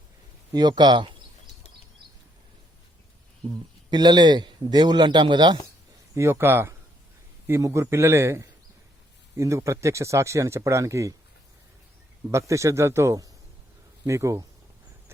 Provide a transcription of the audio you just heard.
ఈ యొక్క పిల్లలే దేవుళ్ళు అంటాం కదా, ఈ ముగ్గురు పిల్లలే ఇందుకు ప్రత్యక్ష సాక్షి అని చెప్పడానికి భక్తి శ్రద్ధలతో మీకు.